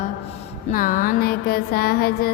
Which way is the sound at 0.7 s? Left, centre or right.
Left.